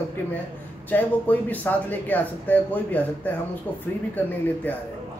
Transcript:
में है, चाहे वो कोई भी साथ लेके आ सकता है, कोई भी आ सकता है, हम उसको फ्री भी करने के लिए तैयार हैं।